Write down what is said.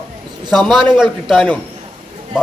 സമ്മാനങ്ങൾ കിട്ടാനും.